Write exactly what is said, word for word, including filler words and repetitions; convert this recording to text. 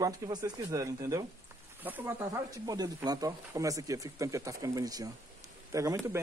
Planta que vocês quiserem, entendeu? Dá pra botar vários tipos de modelo de planta, ó. Começa aqui, fica tanto que tá ficando bonitinho, ó. Pega muito bem.